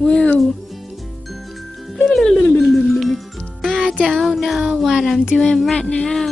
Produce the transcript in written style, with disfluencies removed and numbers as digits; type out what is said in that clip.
Woo. I don't know what I'm doing right now.